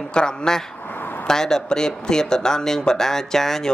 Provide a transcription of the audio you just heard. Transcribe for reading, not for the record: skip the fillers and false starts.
ក្រំណាស់ តែដល់ប្រៀបធៀបទៅដល់នាងបដាចាញោ។